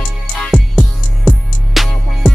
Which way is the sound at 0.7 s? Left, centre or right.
Centre.